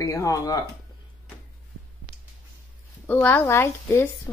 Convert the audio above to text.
He hung up. Ooh, I like this.